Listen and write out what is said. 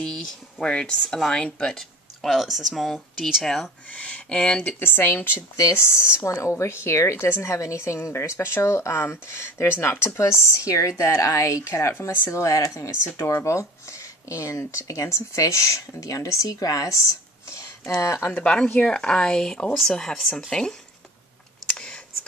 Where it's aligned, but well, it's a small detail. And the same to this one over here. It doesn't have anything very special. There's an octopus here that I cut out from a silhouette. I think it's adorable. And again, some fish and the undersea grass. On the bottom here, I also have something. It's